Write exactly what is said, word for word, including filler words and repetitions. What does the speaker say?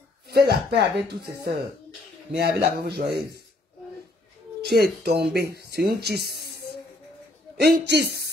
Fais la paix avec toutes ses sœurs, mais avec la veuve joyeuse. Tu es tombé, c'est une tisse. Une tisse.